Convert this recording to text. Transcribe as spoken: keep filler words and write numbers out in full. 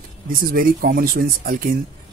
This is very common, students, alkane.